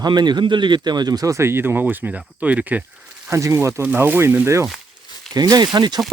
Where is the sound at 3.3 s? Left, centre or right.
Right.